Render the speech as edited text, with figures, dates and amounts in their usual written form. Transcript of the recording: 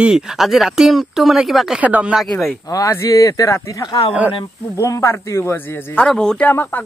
আজি ৰাতিটো মানে কিবাকে খেদম না কি ভাই? অ, আজি ইয়াতে ৰাতি থকা হ'ব, মানে বম পাৰ্টি হ'ব আজি। আৰু বহুতে আমাক।